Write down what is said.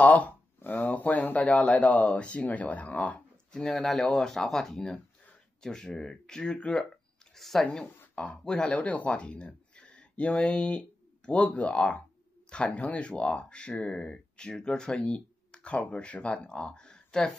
好，欢迎大家来到信歌小课堂啊。今天跟大家聊个啥话题呢？就是知歌善用啊。为啥聊这个话题呢？因为博哥啊，坦诚的说啊，是指歌穿衣，靠歌吃饭的啊。在。